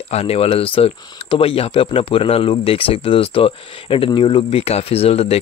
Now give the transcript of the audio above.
आने वाला है दोस्तों। तो भाई यहाँ पे अपना पुराना लुक देख सकते हो दोस्तों and new look भी काफ़ी जल्द।